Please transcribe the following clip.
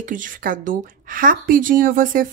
Liquidificador, rapidinho você